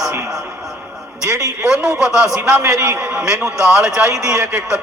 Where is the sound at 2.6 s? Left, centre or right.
Right.